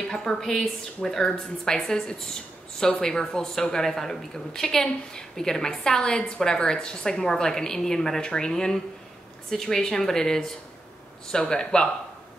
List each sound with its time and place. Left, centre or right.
0.1 s a woman's voice: centre